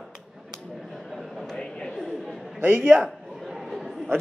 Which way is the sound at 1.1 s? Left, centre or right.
Centre.